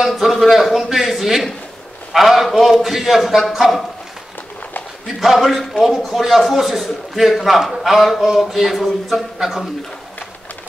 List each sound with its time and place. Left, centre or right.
0.0 s a man's voice: centre
5.0 s a man's voice: centre